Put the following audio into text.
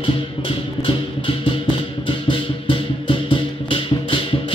(no speech)